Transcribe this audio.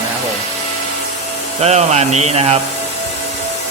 นะครับผม ก็จะประมาณนี้นะครับ